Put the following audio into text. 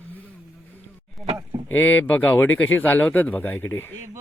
हे बघा, होडी कशी चालवतात बघा इकडे.